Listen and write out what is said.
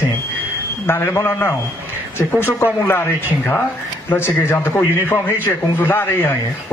Nale mola nao. Che kungsu komu lare khingkha. Lo cheke jang toko uniform hei che kungsu lare yang ye.